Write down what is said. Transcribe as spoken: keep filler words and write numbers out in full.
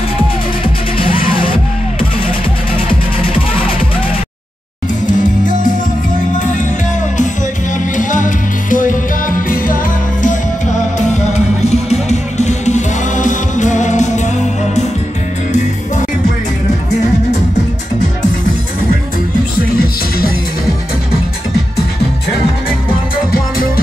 Yo soy marinero, soy capitán, soy capitán, soy capitán. Wait again. When will you say yes to me? Tell me quando, quando.